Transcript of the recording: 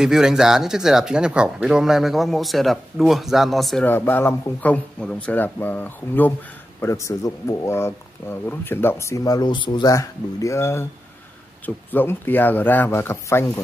Review đánh giá những chiếc xe đạp chính hãng nhập khẩu. Video hôm nay các bác mẫu xe đạp đua Giant OCR 3500, một dòng xe đạp khung nhôm và được sử dụng bộ group chuyển động Shimano Soza, đủ đĩa trục rỗng Tiagra và cặp phanh của.